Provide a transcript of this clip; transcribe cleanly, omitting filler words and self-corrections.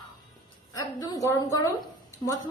একদম গরম গরম।